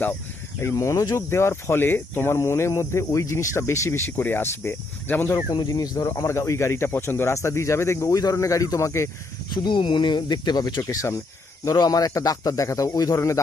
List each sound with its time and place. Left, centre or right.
0.6 s speech: left
5.3 s a man's voice: left
9.5 s speech: left
10.8 s speech: left
11.6 s a man's voice: left